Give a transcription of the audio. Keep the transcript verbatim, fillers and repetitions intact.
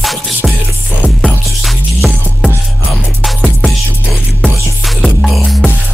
Fuck is pitiful. I'm too sick of you. I'm a walking visual, you boys are fillable.